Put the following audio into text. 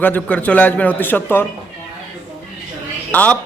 যোগাযোগ করে চলে আসবেন অতি সত্বর। আপ।